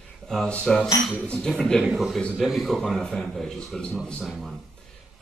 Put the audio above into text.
Starts to, it's a different Debbie Cook. There's a Debbie Cook on our fan pages, but it's not the same one.